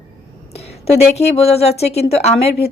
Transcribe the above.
তো দেখেই বোঝা যাচ্ছে কিন্তু আমের ভিতর।